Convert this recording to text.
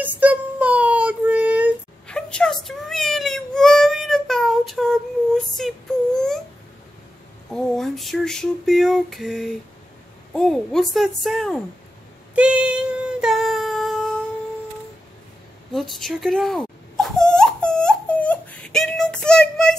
Sister Margaret. I'm just really worried about her, Moosey Poo. Oh, I'm sure she'll be okay. Oh, what's that sound? Ding dong. Let's check it out. It looks like my